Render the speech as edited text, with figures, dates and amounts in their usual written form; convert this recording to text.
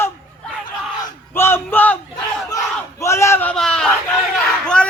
Bomb bomb. Bole Baba. Bole.